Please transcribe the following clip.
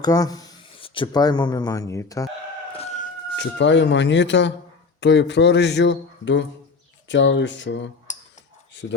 Чіпаємо ми магніта. Чіпаю магніта тою проріззю до тягуючого сюди.